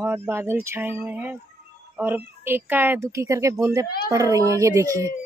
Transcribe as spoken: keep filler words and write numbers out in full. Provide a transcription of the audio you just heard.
बहुत बादल छाए हुए हैं और एका दुक्की करके बूंदें पड़ रही हैं, ये देखिए।